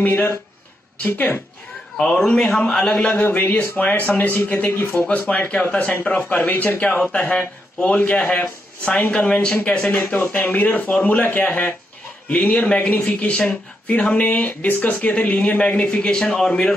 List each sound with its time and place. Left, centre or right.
0.9 s speech: left
2.0 s a man's voice: centre
3.1 s a man's voice: left
3.5 s speech: left
10.1 s speech: left
16.1 s a man's voice: centre